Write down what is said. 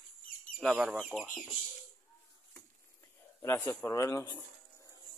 La barbacoa. Gracias por vernos.